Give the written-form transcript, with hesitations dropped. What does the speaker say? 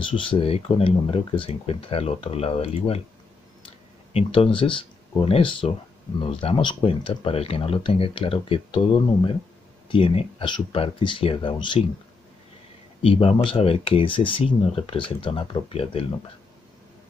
Sucede con el número que se encuentra al otro lado del igual. Entonces, con esto nos damos cuenta, para el que no lo tenga claro, que todo número tiene a su parte izquierda un signo. Y vamos a ver que ese signo representa una propiedad del número.